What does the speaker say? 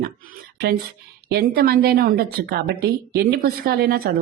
Friends, ఎంతమంది అయినా ఉండొచ్చు కాబట్టి ఎన్ని పుస్తకాలైనా చదవచ్చు.